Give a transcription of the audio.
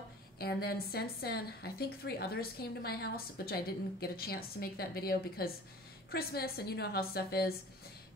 And then since then, I think 3 others came to my house, which I didn't get a chance to make that video because Christmas and you know how stuff is.